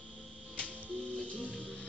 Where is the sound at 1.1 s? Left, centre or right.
Left.